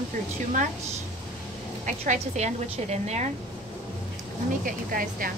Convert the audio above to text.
Through too much. I tried to sandwich it in there. Let me get you guys down.